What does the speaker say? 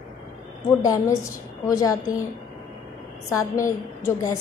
वो डैमेज हो जाती हैं। साथ में जो गैस।